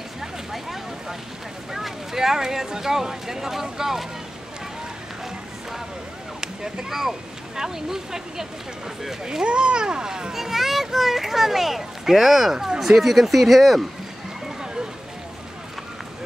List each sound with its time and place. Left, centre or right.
0.2 s vehicle: centre
1.7 s speech: centre
6.4 s speech: centre
10.3 s speech: centre
14.6 s a sound: centre